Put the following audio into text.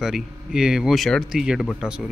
सारी। ये वो शर्ट थी, ये दुपट्टा, सॉरी।